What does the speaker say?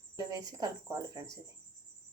వేసి కలుపుకోవాలి ఫ్రెండ్స్ ఇది.